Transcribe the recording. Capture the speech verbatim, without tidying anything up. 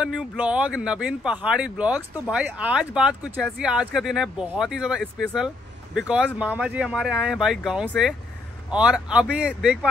New blog Naveen Pahadi blogs. तो भाई आज बात कुछ ऐसी है, आज का दिन है बहुत ही ज़्यादा स्पेशल because मामा जी हमारे आए हैं भाई गांव से और अभी देख पा।